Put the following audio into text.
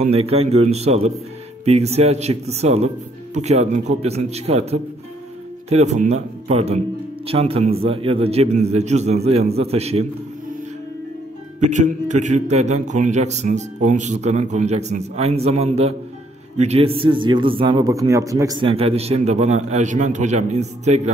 Ekran görüntüsü alıp, bilgisayar çıktısı alıp, bu kağıdın kopyasını çıkartıp telefonuna, pardon, çantanıza ya da cebinize, cüzdanınıza, yanınıza taşıyın. Bütün kötülüklerden korunacaksınız, olumsuzluklardan korunacaksınız. Aynı zamanda ücretsiz yıldızname bakımı yaptırmak isteyen kardeşlerim de bana Ercüment Hocam Instagram